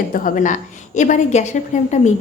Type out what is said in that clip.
সেদ্ধ হবে না। এবারে গ্যাসের ফ্লেমটা।